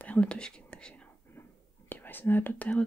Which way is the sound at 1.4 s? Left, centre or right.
Left.